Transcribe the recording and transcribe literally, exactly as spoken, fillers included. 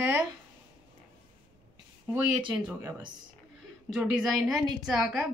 है वो ये चेंज हो गया बस, जो डिजाइन है नीचे आकर।